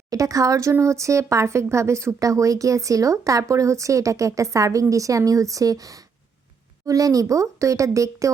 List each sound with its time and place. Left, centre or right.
0.1 s speech: right